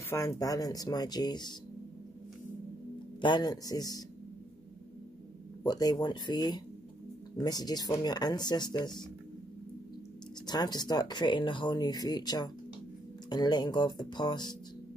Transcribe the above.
Find balance, my G's. Balance is what they want for you. Messages from your ancestors. It's time to start creating a whole new future and letting go of the past.